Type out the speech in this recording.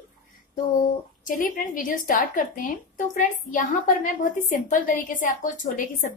तो चलिए friends, video start करते हैं। तो फ्रेंड्स, यहाँ पर मैं बहुत ही सिंपल तरीके से आपको छोले की सब्जी